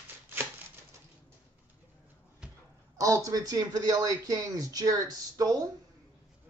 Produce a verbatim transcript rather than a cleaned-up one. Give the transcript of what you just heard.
Ultimate Team for the L A Kings, Jarrett Stoll.